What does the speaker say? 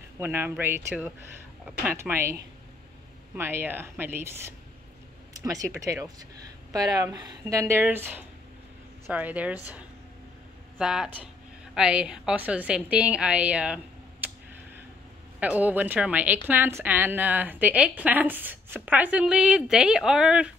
When I'm ready to plant my leaves, my sweet potatoes. But then there's that. I also the same thing. I overwinter my eggplants, and the eggplants, surprisingly, they are